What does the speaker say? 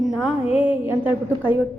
ಏ ಅಂತ ಹೇಳ್ಬಿಟ್ಟು ಕೈ.